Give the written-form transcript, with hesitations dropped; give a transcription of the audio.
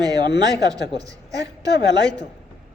এই অন্যায় কাজটা করছি, একটা বেলায় তো।